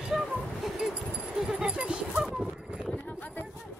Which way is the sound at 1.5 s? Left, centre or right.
Centre.